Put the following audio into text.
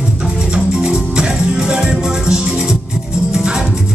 Thank you very much.